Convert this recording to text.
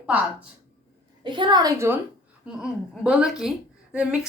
5। এখানে অনেকজন বলে কি যে মিক্স।